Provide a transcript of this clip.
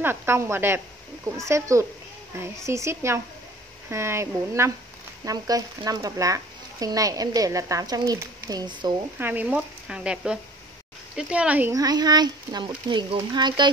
Là cong và đẹp, cũng xếp rụt. Đấy, xi xít nhau. 2 4 5, 5 cây, 5 cặp lá. Hình này em để là 800.000, hình số 21, hàng đẹp luôn. Tiếp theo là hình 22, là một hình gồm hai cây.